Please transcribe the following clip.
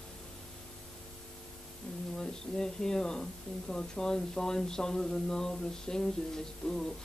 Anyway, here I think I'll try and find some of the marvellous things in this book.